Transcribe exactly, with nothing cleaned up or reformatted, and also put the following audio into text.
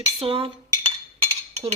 Soğan, kuru.